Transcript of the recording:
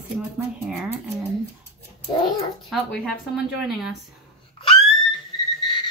With my hair and oh, we have someone joining us.